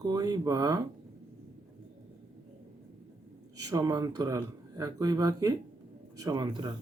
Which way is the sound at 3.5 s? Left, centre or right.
Centre.